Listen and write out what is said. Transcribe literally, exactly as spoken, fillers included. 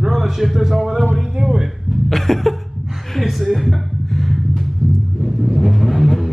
Bro, the shifter's over there. What are you doing? You see that?